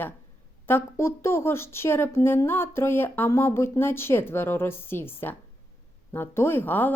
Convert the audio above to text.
Так у того ж череп не на троє, а, мабуть, на четверо розсівся. На той Гала.